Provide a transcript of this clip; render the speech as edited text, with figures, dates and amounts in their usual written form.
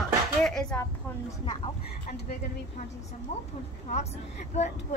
Here is our pond now, and we're going to be planting some more pond plants, but we're